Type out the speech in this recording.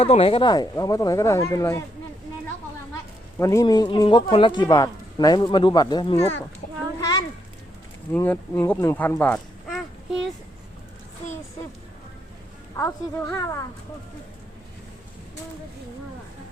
ตรงไหนก็ได้วางไว้ตรงไหนก็ได้ไม่เป็นไร ในล็อกเอาวางไว้ วันนี้มีงบคนละกี่บาท ไหนมาดูบัตรเดี๋ยวมีงบ 1,000 มีเงินมีงบ1,000 บาท อ่ะพี่40เอา45 บาท60นี่เป็น45 บาท